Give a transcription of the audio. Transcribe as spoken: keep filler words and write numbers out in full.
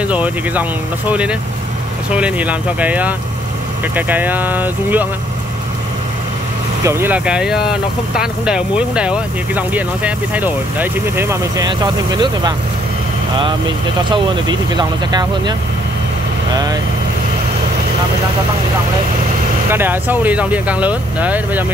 Rồi thì cái dòng nó sôi lên đấy, nó sôi lên thì làm cho cái cái cái cái, cái dung lượng ấy, kiểu như là cái nó không tan, không đều, muối không đều ấy, thì cái dòng điện nó sẽ bị thay đổi. Đấy, chính vì thế mà mình sẽ cho thêm cái nước này vào. À, mình sẽ cho sâu hơn một tí thì cái dòng nó sẽ cao hơn nhé. Đấy. Là mình đang cho tăng cái dòng lên, càng để sâu thì dòng điện càng lớn. Đấy, bây giờ mình.